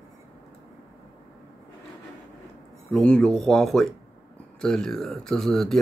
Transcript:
龙游花卉，这里这是第。